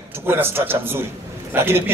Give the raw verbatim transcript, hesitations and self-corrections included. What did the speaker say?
Tukuwe na structure mzuri, lakini pia.